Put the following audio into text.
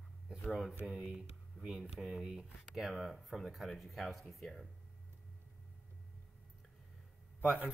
Is rho infinity, V infinity, gamma from the Kutta-Joukowski theorem. But